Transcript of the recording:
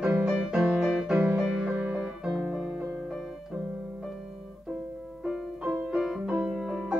(no speech)